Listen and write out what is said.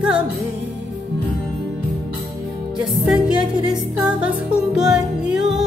Ya sé que ayer estabas junto a ellos.